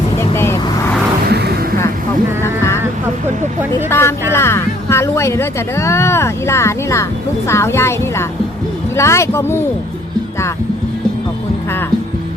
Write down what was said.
สีแดงๆค่ะ ขอบคุณนะคะ ขอบคุณทุกคน ติดตามอีหล่าพารวยเด้อจ้ะเด้ออีหล่านี่ล่ะ ลูกสาวยายนี่ล่ะอีไลก็มู่จ้ะ ขอบคุณค่ะ